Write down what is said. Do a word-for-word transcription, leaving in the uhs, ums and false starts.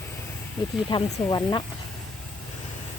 วิธีทำสวนเนาะ